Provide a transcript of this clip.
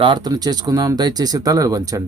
ప్రార్థన చేసుకుందాం. దయచేసి తలలు వంచండి.